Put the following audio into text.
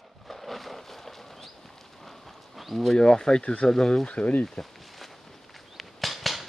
Il va y avoir fight ça dans l'eau, ça va aller vite.